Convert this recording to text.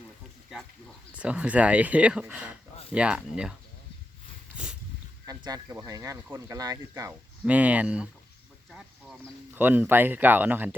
เขาสิจัดอยู่บ่ สงสัย บ่ได้จัดดอก ย้านอยู่ คันจัดก็บ่ให้งานคนก็หลายคือเก่า แม่น บ่จัด เพราะมัน คนไปคือเก่าเนาะ คันจ